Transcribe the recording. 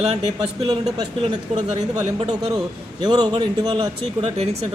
ఎలా అంటే పసిపిల్లలు ఉంటే పసిపిల్లలు ఎత్తుకోవడం జరిగింది. వాళ్ళు ఎంబట ఒకరు ఎవరో ఒకరు ఇంటి వాళ్ళు వచ్చి కూడా ట్రైనింగ్ సెంటర్.